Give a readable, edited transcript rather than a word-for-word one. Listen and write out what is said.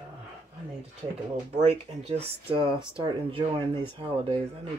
I need to take a little break and just start enjoying these holidays. I need